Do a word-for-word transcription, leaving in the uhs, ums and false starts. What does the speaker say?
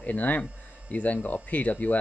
In and out. You then got a P W